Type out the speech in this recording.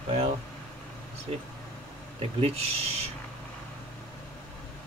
Well, see the glitch.